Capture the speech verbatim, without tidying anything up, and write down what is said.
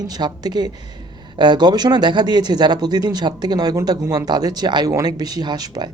সাত থেকে গবেষণা দেখা দিয়েছে, যারা প্রতিদিন সাত থেকে নয় ঘন্টা ঘুমান তাদের চেয়ে আয়ু অনেক বেশি হ্রাস পায়।